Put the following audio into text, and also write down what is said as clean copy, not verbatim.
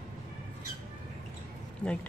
Like